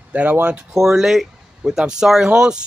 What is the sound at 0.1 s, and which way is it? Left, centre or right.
Speech, centre.